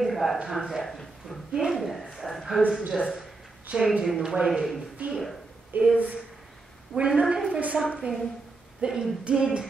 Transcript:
About the concept of forgiveness, as opposed to just changing the way that you feel, is we're looking for something that you did.